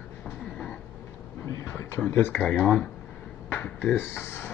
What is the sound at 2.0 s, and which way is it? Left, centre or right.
Speech, left.